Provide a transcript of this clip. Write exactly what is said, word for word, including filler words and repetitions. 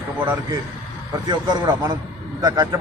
పోవడానికి ప్రతి ఒక్కరు కూడా మనం ఇంత కష్టపడి.